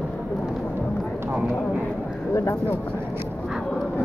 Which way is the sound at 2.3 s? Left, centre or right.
Left.